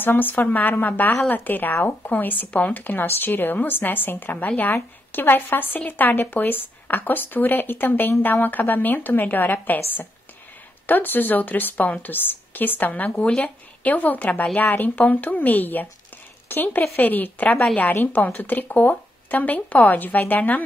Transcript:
Vamos formar uma barra lateral com esse ponto que nós tiramos, né, sem trabalhar, que vai facilitar depois a costura e também dar um acabamento melhor à peça. Todos os outros pontos que estão na agulha, eu vou trabalhar em ponto meia. Quem preferir trabalhar em ponto tricô, também pode, vai dar na